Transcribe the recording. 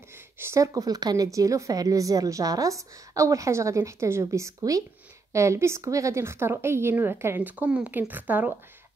اشتركوا في القناة ديالو وفعلوا زر الجرس. أول حاجة غادي نحتاجو بسكوي. البسكوي غادي نختاروا اي نوع كان عندكم، ممكن تختاروا.